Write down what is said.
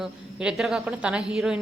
వీళ్ళిద్దరు కాకుండా తన హీరోయిన్.